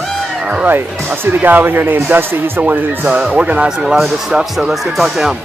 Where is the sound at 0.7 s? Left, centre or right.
Right.